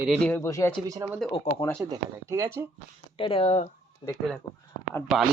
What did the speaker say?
Ready হয়ে বসে আছি বিছানার মধ্যে, ও কখন আসে দেখা যাক, ঠিক আছে? টাটা, দেখতে থাকো। আর বালি।